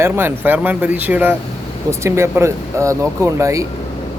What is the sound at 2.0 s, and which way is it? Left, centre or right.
Speech, right.